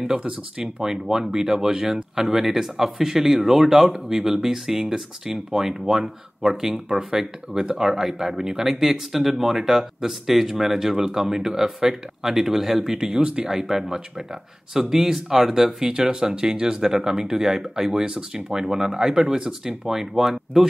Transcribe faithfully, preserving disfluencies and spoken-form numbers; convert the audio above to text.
End of the sixteen point one beta version, and when it is officially rolled out, we will be seeing the sixteen point one working perfect with our iPad. When you connect the extended monitor, the stage manager will come into effect and it will help you to use the iPad much better. So these are the features and changes that are coming to the i O S sixteen point one and iPadOS sixteen point one. Do